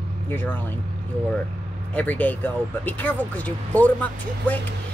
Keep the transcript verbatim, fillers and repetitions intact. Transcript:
Your journaling, your everyday go. But be careful because you load them up too quick.